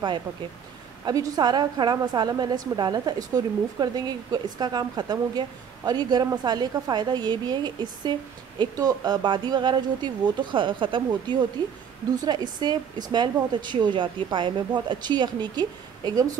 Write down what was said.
पाए पके। अभी जो सारा खड़ा मसाला मैंने इसमें डाला था इसको रिमूव कर देंगे क्योंकि इसका काम ख़त्म हो गया। और ये गरम मसाले का फ़ायदा ये भी है कि इससे एक तो बादी वगैरह जो होती है वो तो ख़त्म होती होती, दूसरा इससे स्मेल बहुत अच्छी हो जाती है पाए में, बहुत अच्छी यखनी की एकदम।